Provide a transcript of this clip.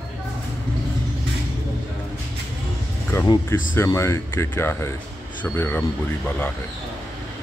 कहूँ किससे मैं के क्या है, शब गम बुरी बला है।